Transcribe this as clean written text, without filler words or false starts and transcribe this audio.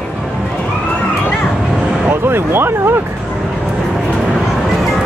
Oh, it's only one hook.